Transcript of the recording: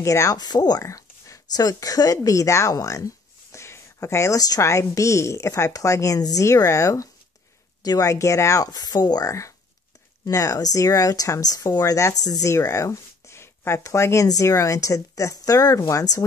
Get out 4. So it could be that one. Okay, let's try B. If I plug in 0, do I get out 4? No, 0 times 4, that's 0. If I plug in 0 into the third one, so